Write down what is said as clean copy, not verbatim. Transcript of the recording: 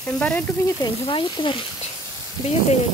Hin bareeddu biyyi teenya, baay'eetti bareeddi. Biyya teenya.